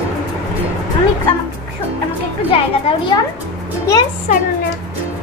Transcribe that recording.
আমাকে একটু জায়গা দাও রিয়ন। ইয়েস সারুনা।